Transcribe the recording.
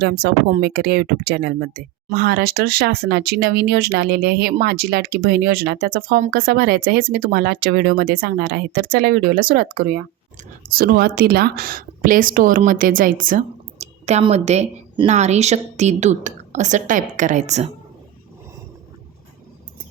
Grams of homemaker या YouTube चॅनलमध्ये. महाराष्ट्र शासनाची नवीन योजना आलेली आहे, माझी लाडकी बहीण योजना. त्याचा फॉर्म कसा भरायचा हेच मी तुम्हाला आजच्या व्हिडिओमध्ये सांगणार आहे. तर चला, व्हिडिओला सुरुवात करूया. सुरुवातीला प्ले स्टोअरमध्ये जायचं, त्यामध्ये नारी शक्ती दूत असं टाईप करायचं.